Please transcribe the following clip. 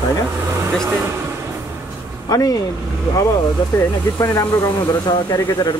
होइन? त्यस्तै। अनि अब जस्तै होइन, गीत पनि राम्रो गाउनु हुँदो रहेछ, क्यारिकेचरहरू।